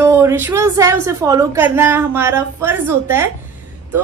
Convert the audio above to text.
जो रिचुअल्स है उसे फॉलो करना हमारा फर्ज होता है। तो।